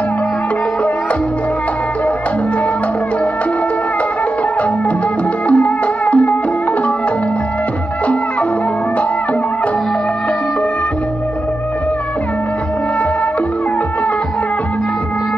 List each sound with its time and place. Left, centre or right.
5.5 s music: left